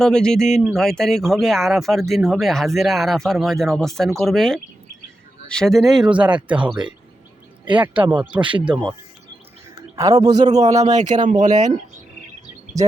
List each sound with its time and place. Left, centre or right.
0.0 s speech: centre
8.4 s speech: right
9.9 s a man's voice: centre
10.8 s speech: right
12.8 s speech: centre